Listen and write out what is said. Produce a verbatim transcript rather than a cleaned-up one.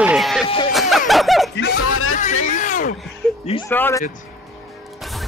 You saw that, Chase? You saw that?